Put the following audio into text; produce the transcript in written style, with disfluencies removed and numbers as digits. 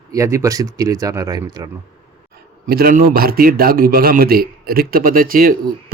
यादी प्रसिद्ध केली जाणार आहे. मित्रांनो, भारतीय डाक विभागामध्ये रिक्त पदाचे.